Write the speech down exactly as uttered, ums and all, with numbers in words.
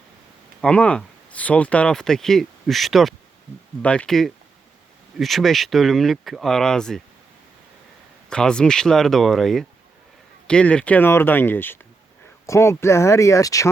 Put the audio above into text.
Ama sol taraftaki üç dört belki üç beş dönümlük arazi. Kazmışlar da orayı. Gelirken oradan geçtim. Komple her yer çam.